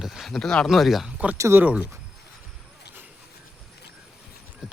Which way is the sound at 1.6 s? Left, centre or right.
Right.